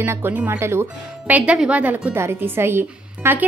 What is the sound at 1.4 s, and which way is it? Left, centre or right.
Speech, right.